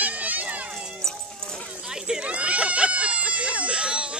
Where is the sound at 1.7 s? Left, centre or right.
Centre.